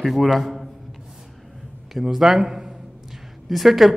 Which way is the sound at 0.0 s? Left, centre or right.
Centre.